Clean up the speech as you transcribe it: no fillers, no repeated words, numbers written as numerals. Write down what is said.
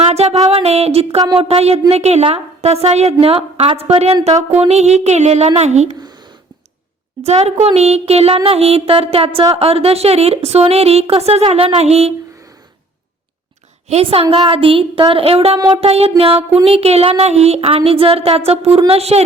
माझ्या भावाने जितका मोठा यज्ञ केला तसा यज्ञ आजपर्यंत कोणीही केलेला नाही. जर कोणी केला नाही तर त्याचं अर्ध शरीर सोनेरी कसं झालं नाही हे सांगा आधी. तर एवढा मोठा यज्ञ कुणी केला नाही आणि जर त्याचं पूर्ण शरीर.